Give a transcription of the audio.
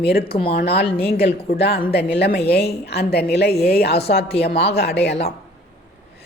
இருக்குமானால் நீங்கள் கூட அந்த நிலையை அசாத்தியமாக அடையலாம்.